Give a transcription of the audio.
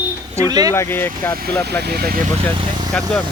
ফুল টুল লাগিয়ে, কাঠগোলাপ লাগিয়ে তাকিয়ে বসে আছে। কাঠগোলাপ।